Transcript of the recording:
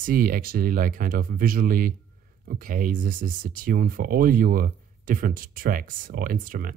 See actually like kind of visually, okay, this is the tune for all your different tracks or instruments.